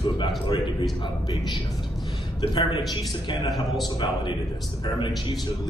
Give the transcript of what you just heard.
To a baccalaureate degree is a big shift. The Paramedic Chiefs of Canada have also validated this. The Paramedic Chiefs are the